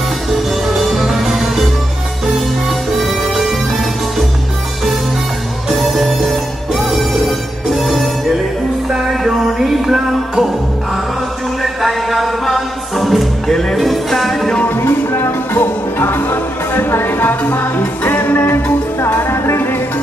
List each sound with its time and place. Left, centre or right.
0.3 s music: centre
3.0 s music: centre
5.7 s music: centre
9.1 s music: centre
11.8 s music: centre
14.8 s music: left